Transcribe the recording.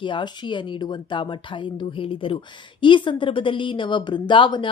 ಆಶ್ರಯ ನೀಡುವಂತ ಮಠ ಎಂದು ಹೇಳಿದರು. ಈ ಸಂದರ್ಭದಲ್ಲಿ ನವ ಬೃಂದಾವನ.